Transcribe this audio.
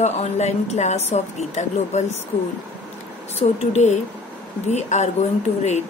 Online class of Geeta Global School. So today we are going to read